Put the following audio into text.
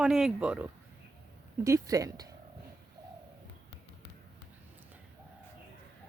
অনেক বড়, ডিফারেন্ট।